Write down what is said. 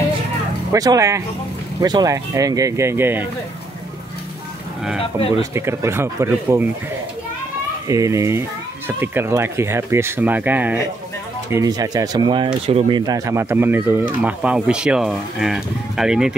Wis oleh. Wis oleh. Nggih, nggih, nggih. Nah, pemburu stiker berhubung ini stiker lagi habis, maka ini saja semua suruh minta sama temen itu Mahpa Official. Nah, kali ini.